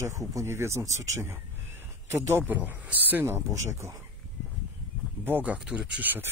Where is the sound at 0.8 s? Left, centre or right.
Right.